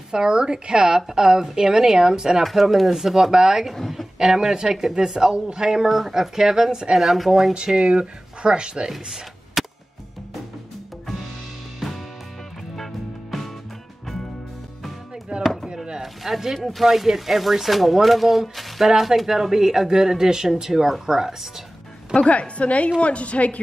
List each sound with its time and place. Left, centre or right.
0.1 s a woman's voice: right
2.4 s speech: centre
2.9 s a woman's voice: centre
5.9 s speech: centre
6.3 s a woman's voice: centre
7.0 s speech: centre
7.5 s a woman's voice: right
9.6 s music: centre
11.8 s music: centre
15.5 s chop: centre
16.0 s zipper: centre
16.5 s speech: centre
22.1 s a woman's voice: left